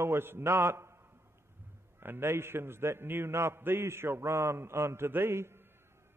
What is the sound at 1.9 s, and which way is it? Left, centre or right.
A man's voice, right.